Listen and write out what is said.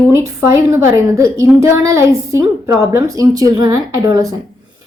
Unit 5 എന്ന് പറയുന്നത് internalising problems in children and adolescent.